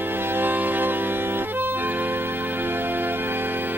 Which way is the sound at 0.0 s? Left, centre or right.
Right.